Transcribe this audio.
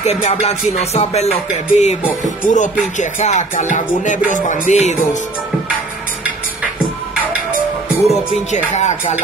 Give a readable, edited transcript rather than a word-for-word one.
Que me hablan si no saben lo que vivo. Puro pinche jaca, lagunebrios bandidos. Puro pinche jaca.